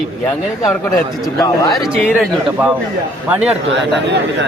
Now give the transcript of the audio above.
അങ്ങനെയൊക്കെ അവർക്കൂടെ എത്തിച്ചു. പാവം ആര് ചീരഴിഞ്ഞു കേട്ടോ, പാവം പണിയെടുത്തു. വേണ്ട.